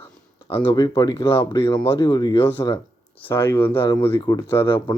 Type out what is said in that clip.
அங்கே போய் படிக்கலாம் அப்படிங்கிற மாதிரி ஒரு யோசனை. சாய் வந்து அனுமதி கொடுத்தாரு அப்படின்னா.